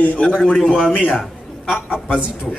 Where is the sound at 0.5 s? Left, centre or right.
Centre.